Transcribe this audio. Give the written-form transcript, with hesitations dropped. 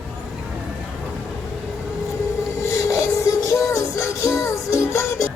Excuse me, excuse me, baby.